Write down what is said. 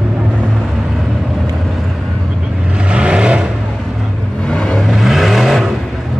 (no speech)